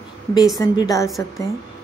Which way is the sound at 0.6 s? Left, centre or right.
Centre.